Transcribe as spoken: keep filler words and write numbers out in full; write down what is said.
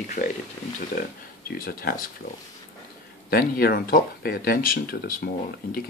Integrated into the user task flow. Then here on top, pay attention to the small indicator.